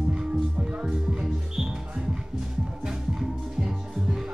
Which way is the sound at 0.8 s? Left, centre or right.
Centre.